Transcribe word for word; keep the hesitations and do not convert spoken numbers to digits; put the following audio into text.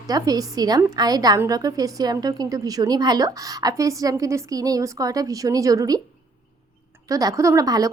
একটা face serum. আর এই ডার্মডকের face সিরামটাও কিন্তু ভীষণই ভালো। আর ফেস সিরাম কিন্তু স্কিনে ইউজ করাটা ভীষণই জরুরি। তো দেখো, তোমরা ভালো।